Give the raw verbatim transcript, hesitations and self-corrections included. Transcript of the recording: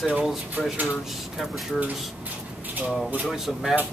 Cells, pressures, temperatures. Uh, we're doing some math.